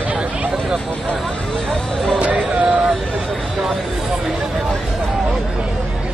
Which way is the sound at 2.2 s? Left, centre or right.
Right.